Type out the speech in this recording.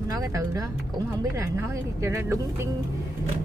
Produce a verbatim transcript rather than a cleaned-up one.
Nói cái từ đó cũng không biết là nói cho nó đúng tiếng.